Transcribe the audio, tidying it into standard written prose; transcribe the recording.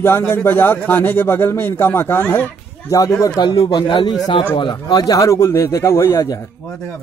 सुजानगंज बाजार थाने के बगल में इनका मकान है। जादूगर कल्लू बंगाली सांप वाला और जहर उगुल दे देखा वही है जहर।